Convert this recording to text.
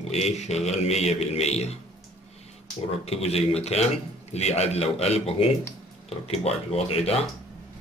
وإيه شغال 100%. ونركبه زي ما كان، ليه عدلة وقلب اهو، تركبه على الوضع ده.